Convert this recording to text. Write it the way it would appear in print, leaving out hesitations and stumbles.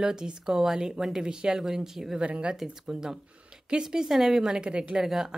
తీసుకోవాలి వంటి విషయాల గురించి వివరంగా తెలుసుకుందాం. కిస్మిస్ అనేవి మనకి రెగ్యులర్గా